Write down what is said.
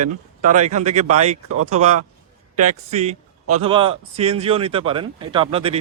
তারা এখান থেকে বাইক অথবা ট্যাক্সি অথবা সিএনজিও নিতে পারেন, এটা আপনাদের।